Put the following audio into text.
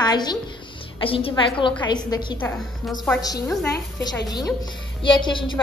A gente vai colocar isso daqui, tá, nos potinhos, né? Fechadinho. E aqui a gente vai